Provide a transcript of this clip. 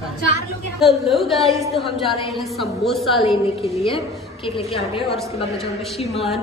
चार लोग। Hello guys, तो हम जा रहे हैं समोसा लेने के लिए, केक लेके आ गए और उसके बाद मैं जाऊंगी शीमान।